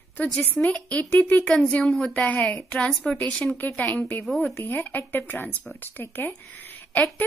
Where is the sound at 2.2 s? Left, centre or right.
Left.